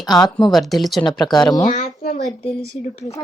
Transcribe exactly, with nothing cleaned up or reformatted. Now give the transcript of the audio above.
ఆత్మ వర్ధిల్లుచున్న ప్రకారము ఆత్మ వర్ధిల్లుచున్న.